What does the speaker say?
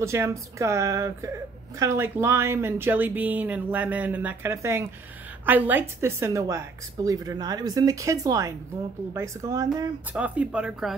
Jams, kind of like lime and jelly bean and lemon and that kind of thing. I liked this in the wax, believe it or not. It was in the kids line. Little bicycle on there. Toffee Buttercrunch.